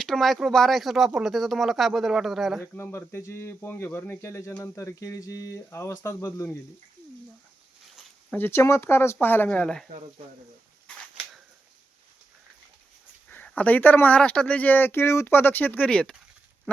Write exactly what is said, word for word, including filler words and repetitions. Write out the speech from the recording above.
Mister micro बारा एकसष्ट वापरलं, त्याचा तुम्हाला काय बदल वाटत राहिला? एक नंबर. त्याची पोंगे भरणी केल्याच्या नंतर केळीची अवस्थाच बदलून गेली. म्हणजे चमत्कारच पाहायला मिळाला. आता इतर महाराष्ट्रातले जे केळी उत्पादक शेतकरी आहेत.